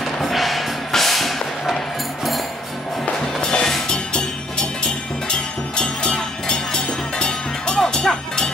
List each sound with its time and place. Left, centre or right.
0.0 s music: centre
3.4 s music: centre